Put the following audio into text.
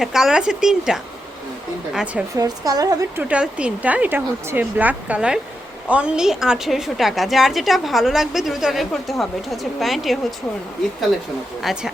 Colour আছে তিনটা। হ্যাঁ, তিনটা। আচ্ছা, ফার্স্ট কালার হবে টোটাল তিনটা। এটা হচ্ছে black colour, only 1800 টাকা। যার যেটা ভালো লাগবে দ্রুত অর্ডার করতে হবে। এটা হচ্ছে প্যান্ট, এ হচ্ছে ওড়না। ঈদ কালেকশন আপু। আচ্ছা।